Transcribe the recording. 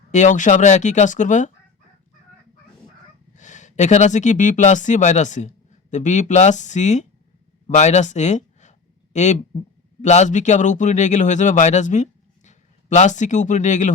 এই অংশে আমরা একই কাজ করবো। এখানে আছে কি? B plus C minus A। B plus C minus A, A plus বিকে আমরা উপরে নিয়ে গেলে হয়ে যাবে minus B, plus সিকে উপরে নিয়ে গেলে।